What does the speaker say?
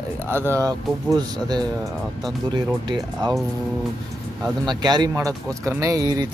ಅದು ಕುಬ್ಬೂಸ್, ಅದೇ ತಂದೂರಿ ರೋಟಿ, ಅವು ಅದನ್ನು ಕ್ಯಾರಿ ಮಾಡೋದಕ್ಕೋಸ್ಕರನೇ ಈ ರೀತಿ.